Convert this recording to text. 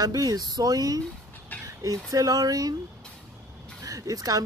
Be in sewing, in tailoring, it can.